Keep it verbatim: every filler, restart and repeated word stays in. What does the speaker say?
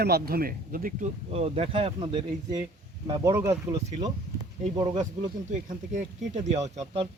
মাধ্যমে যদি একটু আহ, দেখায় আপনাদের, এই যে আহ, বড় গাছগুলো ছিল, এই বড় গাছগুলো কিন্তু এখান থেকে কেটে দেওয়া হচ্ছে, অর্থাৎ।